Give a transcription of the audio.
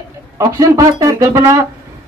Oxygen park Kalpana.